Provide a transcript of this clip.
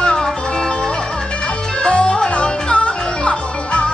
无，无人怎看无。